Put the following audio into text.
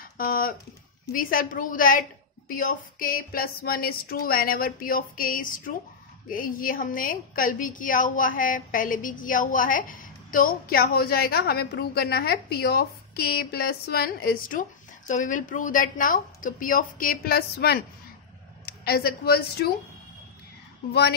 We shall prove that P of k plus 1 is true whenever P of k is true. ये हमने कल भी किया हुआ है, पहले भी किया हुआ है। तो क्या हो जाएगा, हमें प्रूव करना है P of k plus 1 is true. So we will prove that now. तो P of k plus 1 is equals to 1।